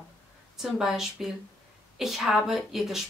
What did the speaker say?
Zum Beispiel, ich habe Ihr